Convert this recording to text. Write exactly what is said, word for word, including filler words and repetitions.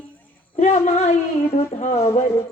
Ramai दुधावर.